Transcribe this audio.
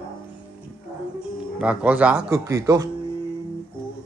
Và có giá cực kỳ tốt.